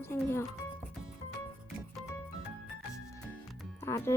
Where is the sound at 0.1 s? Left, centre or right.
Centre.